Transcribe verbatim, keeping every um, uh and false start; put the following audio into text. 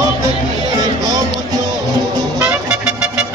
Te quiere como yo.